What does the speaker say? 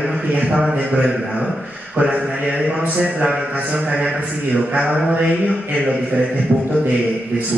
Alumnos que ya estaban dentro del grado, con la finalidad de conocer la orientación que habían recibido cada uno de ellos en los diferentes puntos de su